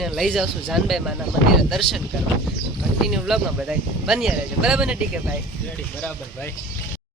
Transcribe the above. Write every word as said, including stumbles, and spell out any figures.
લઈ જાઉં છું જાનબાઈ માના મંદિરે દર્શન કરવા. કન્ટિન્યુ બ્લોગમાં બધા બન્યા રહેજો, બરાબર ને ટીકે ભાઈ? રેડી, બરાબર ભાઈ.